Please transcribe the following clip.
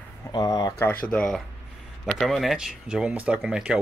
A caixa da caminhonete. Já vou mostrar como é que é a